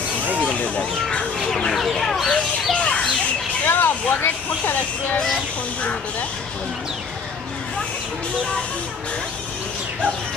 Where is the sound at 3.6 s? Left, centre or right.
Left.